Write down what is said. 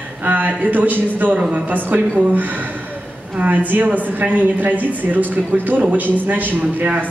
Это очень здорово, поскольку дело сохранения традиций русской культуры очень значимо для